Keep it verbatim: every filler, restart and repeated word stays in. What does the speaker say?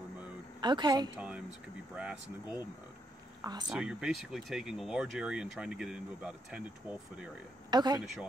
Mode. Okay. Sometimes it could be brass in the gold mode. Awesome. So you're basically taking a large area and trying to get it into about a ten to twelve foot area. Okay. Finish off.